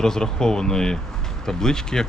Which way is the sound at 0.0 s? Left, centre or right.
Centre.